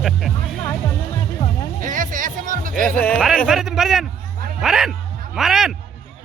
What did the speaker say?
মারেন, মারেন, মারেন, মারেন, মারেন।